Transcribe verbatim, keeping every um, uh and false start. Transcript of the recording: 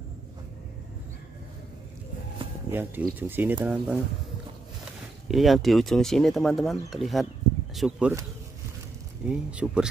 Yang di ujung sini teman-teman. Ini yang di ujung sini teman-teman terlihat subur. Ini subur.